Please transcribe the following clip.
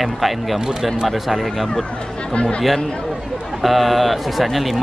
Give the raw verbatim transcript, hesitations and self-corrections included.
M K N Gambut dan Madrasah Aliyah Gambut. Kemudian eh, sisanya lima.